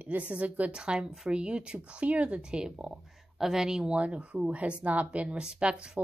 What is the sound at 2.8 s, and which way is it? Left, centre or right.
A woman's voice, centre.